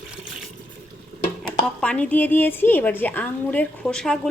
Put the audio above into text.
এক মগ পানি দিয়ে দিয়েছি। এবার যে আঙুরের খোসাগুলো।